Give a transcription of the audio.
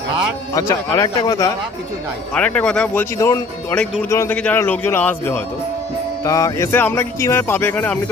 আর আচ্ছা, আর একটা কথা। কিছু নাই। আর একটা কথা বলছি, ধরুন অনেক দূর দূরান্ত থেকে যারা লোকজন আসবে হয়তো, তা এসে আপনাকে কীভাবে পাবে এখানে? আপনি তো